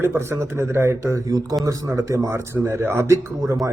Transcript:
പ്രസംഗത്തിനെതിരായിട്ട് youth Congress നടത്തിയ മാർച്ചിന് നേരെ അതിക്രൂരമായ